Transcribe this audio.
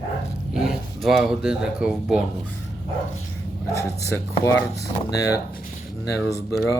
І два годинника в бонус. Значить, це кварц, не розбирав.